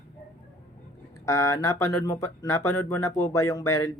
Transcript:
Napanood mo na po ba yung viral